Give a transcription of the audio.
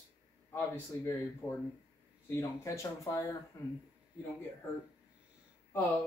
Obviously very important so you don't catch on fire and you don't get hurt.